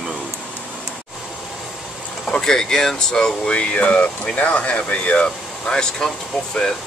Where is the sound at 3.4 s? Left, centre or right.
Left.